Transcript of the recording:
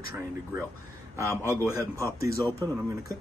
Trying to grill. I'll go ahead and pop these open and I'm going to cook.